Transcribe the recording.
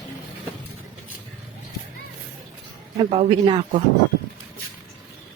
Ayan, pauwi na ako.